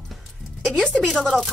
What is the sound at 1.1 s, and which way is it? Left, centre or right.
Speech, centre.